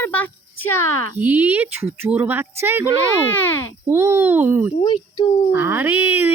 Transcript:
বাচ্চা। কি ছুচোর বাচ্চা এগুলো? হ্যাঁ। ও। ওই তো। আরে।